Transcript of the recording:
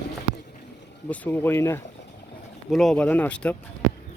Bu suv qo'yini bulobadan açtık.